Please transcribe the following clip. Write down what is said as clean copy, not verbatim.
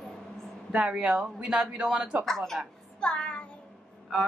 Dariel, we don't want to talk about that. Bye. All